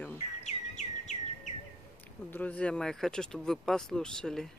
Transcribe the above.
Друзья мои, хочу, чтобы вы послушали.